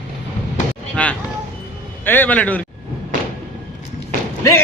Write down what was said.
ఏ మళ్ళీ డోర్.